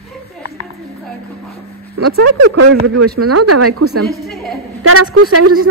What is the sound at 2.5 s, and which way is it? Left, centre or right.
A man's voice, right.